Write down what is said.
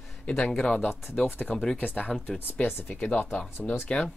I den grad at det ofte kan brukes til å hente ut spesifikke data som du ønsker.